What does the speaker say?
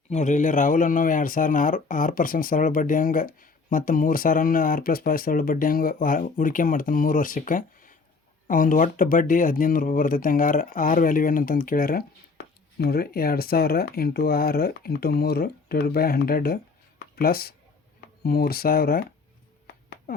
ನೋಡಿರಿ, ಇಲ್ಲಿ ರಾಹುಲ್ ಅನ್ನೋ 2000 6% ಸರಳ ಬಡ್ಡಿ ಹಂಗೆ ಮತ್ತು 3000ನ 6 + 5 ಸರಳ ಬಡ್ಡಿ ಹಂಗೆ ಹೂಡಿಕೆ ಮಾಡ್ತಾನೆ 3 ವರ್ಷಕ್ಕೆ. ಒಂದು ಒಟ್ಟು ಬಡ್ಡಿ 1500 ರೂಪಾಯಿ ಬರ್ತೈತೆ. ಹಂಗಾರೆ ಆರ್ ವ್ಯಾಲ್ಯೂ ಏನಂತಂದು ಕೇಳ್ಯಾರ. ನೋಡಿರಿ, 2000 into 6 into 3 divide by 100 plus 3000.